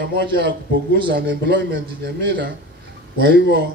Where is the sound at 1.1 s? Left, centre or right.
Right.